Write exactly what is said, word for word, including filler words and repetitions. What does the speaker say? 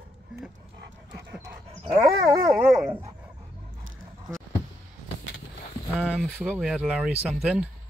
Um, I forgot we had Larry something.